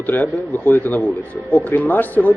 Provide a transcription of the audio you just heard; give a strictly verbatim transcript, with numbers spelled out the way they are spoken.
Потреби виходити на вулицю. Окрім нас сьогодні.